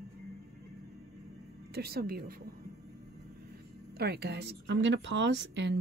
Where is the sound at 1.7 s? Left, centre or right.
Right.